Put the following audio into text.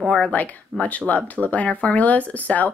More like much loved lip liner formulas. So